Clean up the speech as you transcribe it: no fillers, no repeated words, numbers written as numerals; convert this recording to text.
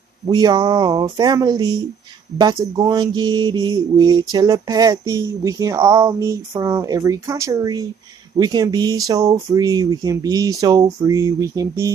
We all family. About to go and get it with telepathy. We can all meet from every country. We can be so free. We can be so free. We can be.